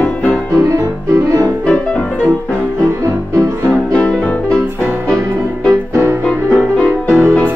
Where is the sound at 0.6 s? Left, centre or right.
Right.